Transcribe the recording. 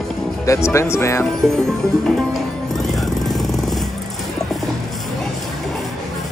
That spins, man.